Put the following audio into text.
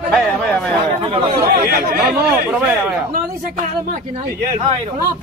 Vea, vea, vea. No, pero vea, vea. No dice caja de máquina ahí.